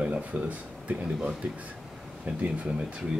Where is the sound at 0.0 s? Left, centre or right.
Right.